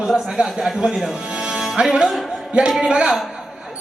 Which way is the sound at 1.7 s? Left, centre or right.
Right.